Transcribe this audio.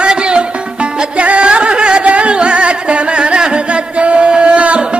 غدار هذا الوقت ما له غدار.